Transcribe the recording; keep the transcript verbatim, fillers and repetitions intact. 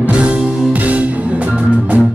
(no speech)